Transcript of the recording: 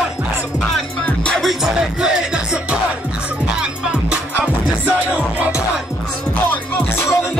That's a body. Every time they play, that's a body. I put designer on my body. It's rolling.